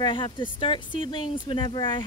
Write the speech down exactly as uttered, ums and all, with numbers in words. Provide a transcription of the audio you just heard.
I have to start seedlings, whenever I